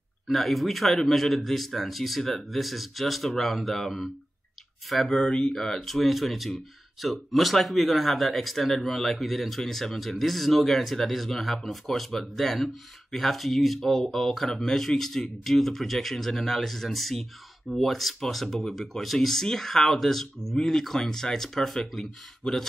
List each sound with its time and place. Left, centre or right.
0.3 s speech: centre